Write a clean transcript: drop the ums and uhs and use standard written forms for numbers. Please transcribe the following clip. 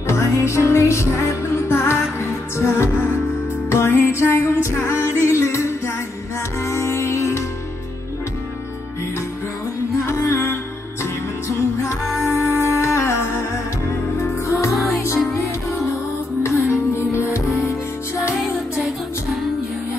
ปล่อยให้ฉันได้เช็ดน้ำตาให้เธอ ปล่อยให้ใจของเธอได้ลืมได้ไหม ให้เรื่องราววันนั้นที่มันทำร้าย ขอให้ฉันได้ลบมันได้ไหม ใช้หัวใจของฉันเยียวยา